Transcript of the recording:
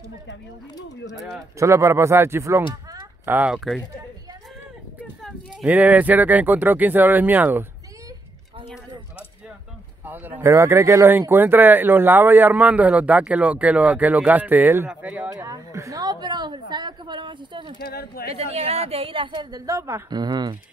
Solo para pasar el chiflón. Ah, ok. Mire, es cierto que encontró $15 miados. Sí. Pero va a creer que los encuentra, los lava y Armando se los da que los gaste él. No, pero ¿sabes qué fue lo más chistoso? Que tenía ganas de ir a hacer del dopa.